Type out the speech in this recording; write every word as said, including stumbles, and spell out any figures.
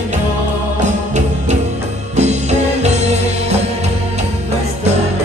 Él es nuestro.